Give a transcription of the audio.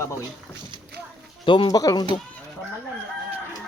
Babaw eh. To bakal to.